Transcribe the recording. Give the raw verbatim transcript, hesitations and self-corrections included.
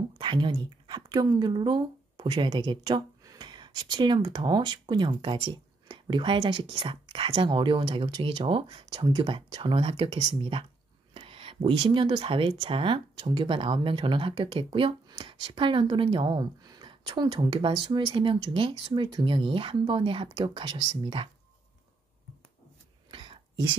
당연히 합격률로 보셔야 되겠죠? 십칠 년부터 십구 년까지 우리 화훼장식 기사 가장 어려운 자격증이죠. 정규반 전원 합격했습니다. 뭐 이십 년도 사 회차 정규반 아홉 명 전원 합격했고요. 십팔 년도는요. 총 정규반 스물세 명 중에 스물두 명이 한 번에 합격하셨습니다.